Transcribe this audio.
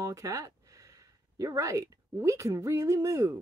Cat. You're right. We can really move.